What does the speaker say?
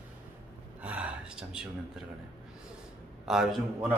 아, 잠시 후면 들어가네요. 아, 요즘 워낙.